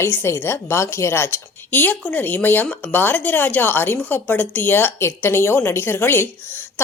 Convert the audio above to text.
செய்த பாக்யராஜ். இயக்குனர் இமயம் பாரதிராஜா அறிமுகப்படுத்திய எத்தனையோ நடிகர்களில்.